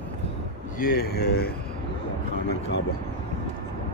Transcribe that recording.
ये है खाना काबा।